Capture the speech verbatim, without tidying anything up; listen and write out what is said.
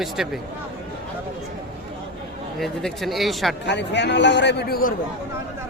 স্টেপে। এই যে দেখছেন এই শার্ট। খালি ফ্যান ওলা করে ভিডিও করবে।